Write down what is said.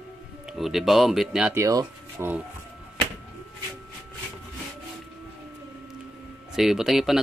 O, di ba, oh, ang bit ni ate, oh. Oh. Sige, butangi pa na.